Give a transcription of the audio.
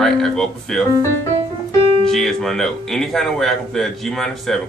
Right, I go up a fifth. G is my note. Any kind of way I can play a G minor 7.